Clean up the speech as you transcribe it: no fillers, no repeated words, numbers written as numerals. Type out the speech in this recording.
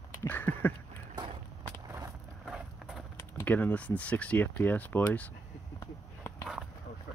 I'm getting this in 60 FPS, boys.